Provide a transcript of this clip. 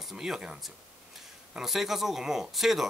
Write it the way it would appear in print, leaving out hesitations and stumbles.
てもいいわけなんですよ。生活保護も制度は。